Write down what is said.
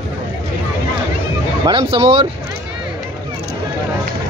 Madam समोर.